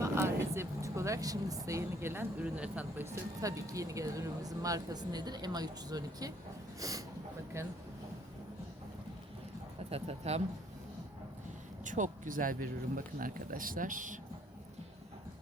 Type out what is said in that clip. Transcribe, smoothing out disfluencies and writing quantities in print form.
ARZ Butik olarak şimdi size yeni gelen ürünleri tanıtmak istiyorum. Tabii ki yeni gelen ürünümüzün markası nedir? EMA 312. Bakın. Tam. Çok güzel bir ürün bakın arkadaşlar.